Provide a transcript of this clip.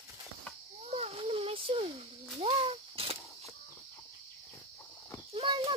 Mama.